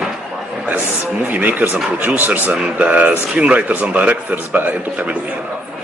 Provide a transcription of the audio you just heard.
As movie makers and producers and screenwriters and directors بقى، انتوا بتعملوا إيه هنا؟